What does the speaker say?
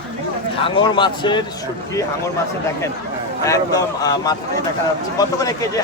হাঙর মাছের শুটকি, হাঙর মাছের দেখেন একদম মাথায় দেখা যাচ্ছে। কত করে কেজি?